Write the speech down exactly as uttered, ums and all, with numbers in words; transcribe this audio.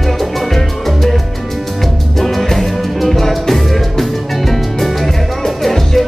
Pour.